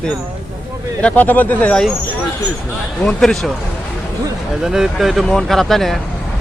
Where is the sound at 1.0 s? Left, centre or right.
Left.